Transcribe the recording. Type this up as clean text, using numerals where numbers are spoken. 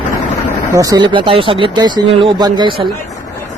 So, silip lang tayo saglit guys, yun yung looban guys.